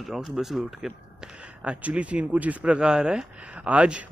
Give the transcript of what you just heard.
रहा हूँ सुबह सुबह उठ के। एक्चुअली सीन कुछ इस प्रकार है, आज।